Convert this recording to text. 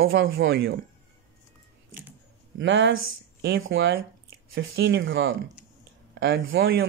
Over volume. Mass equal 15 gram and volume.